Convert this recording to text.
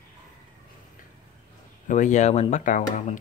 Rồi bây giờ mình bắt đầu mình.